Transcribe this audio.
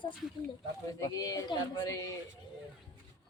তারপরে কি তারপরে।